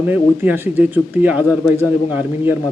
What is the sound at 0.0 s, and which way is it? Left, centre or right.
Speech, centre.